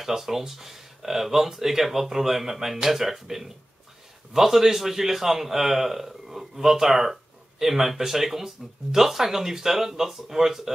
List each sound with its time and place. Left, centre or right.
0.0 s a man's voice: centre